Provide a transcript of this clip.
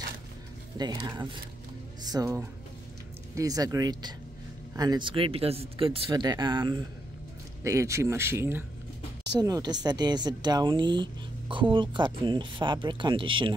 They have. So these are great, and it's great because it's good for the HE machine. Also notice that there's a Downy Cool Cotton Fabric Conditioner.